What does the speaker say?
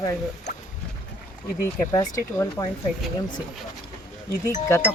ఇది capacity 12.5 TMC. ఇది గత